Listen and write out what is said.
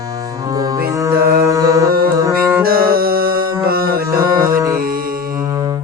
গোবিন্দ গোবিন্দ বল রে।